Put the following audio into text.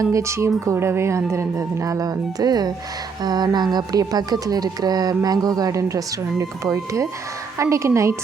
தங்கச்சியும் கூடவே வந்திருந்ததுனால வந்து நாங்கள் அப்படியே பக்கத்தில் இருக்கிற மேங்கோ கார்டன் ரெஸ்டாரண்ட்டுக்கு போயிட்டு அன்றைக்கி நைட்.